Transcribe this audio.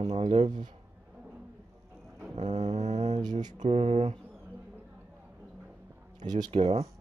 On enlève jusque là.